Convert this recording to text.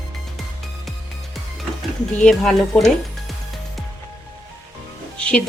দিয়ে ভালো করে সিদ্ধ।